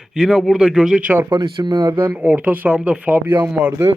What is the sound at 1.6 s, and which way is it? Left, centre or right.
Speech, right.